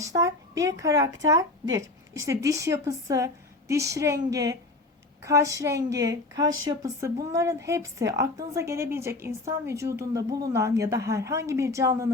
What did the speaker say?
Bir karakterdir. İşte diş yapısı, diş rengi, kaş rengi, kaş yapısı, bunların hepsi aklınıza gelebilecek insan vücudunda bulunan ya da herhangi bir canlının.